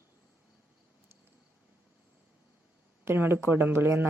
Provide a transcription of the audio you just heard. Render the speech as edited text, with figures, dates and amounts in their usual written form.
പിന്നെ ഇവിടെ കൊടംപുളി.